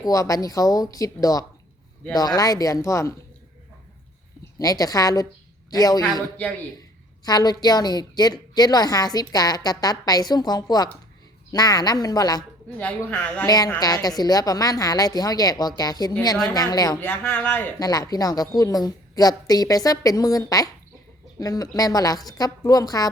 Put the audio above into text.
กว่าบัดนี้เขาคิดดอก ดอกรายเดือนพร้อม ไหนจะค่ารถเกี่ยวอีก ค่ารถเกี่ยวอีก ค่ารถเกี่ยวนี่750กะตัดไปซุ่มของพวกหน้านำแม่นบ่ล่ะ มันเหลืออยู่5 ไร่ แม่นกะสิเหลือประมาณ5 ไร่ที่เฮาแยกออกจากเฮ็ดเฮือนเฮ็ดหยังแล้ว เหลือ5 ไร่ นั่นล่ะพี่น้องก็คูณมึงเกือบตีไปซะเป็นหมื่นไปแม่นบ่ล่ะครับรวมค่า